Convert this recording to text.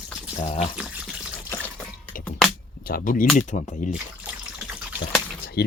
자, 이렇게 보면. 자, 물 1리터만 봐, 1리터. 자,